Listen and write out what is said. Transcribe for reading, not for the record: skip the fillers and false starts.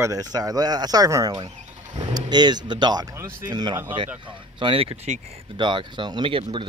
This, sorry for my rambling, is the dog in the middle. Honestly, I love that car. So I need to critique the dog. So let me get rid of